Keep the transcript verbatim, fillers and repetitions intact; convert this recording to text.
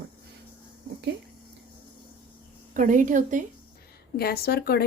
Okay, कढई ठेवते गॅसवर. कढई.